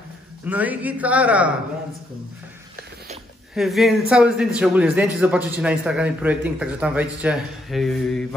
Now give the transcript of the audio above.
No i gitara. Więc całe zdjęcie, ogólnie zdjęcie zobaczycie na Instagramie Projekt Ink, także tam wejdźcie.